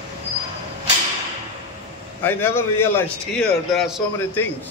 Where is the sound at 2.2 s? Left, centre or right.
Centre.